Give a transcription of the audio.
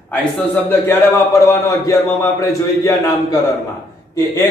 Iso શબ્દ ક્યારે વાપરવાનો? 11માં આપણે જોઈ ગયા નામકરણમાં કે.